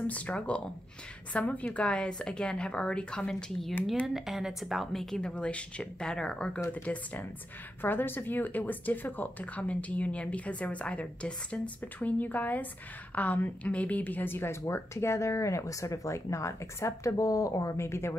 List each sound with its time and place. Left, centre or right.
0.0 s a woman's voice: centre
4.1 s a woman's voice: centre; by 18.1 s left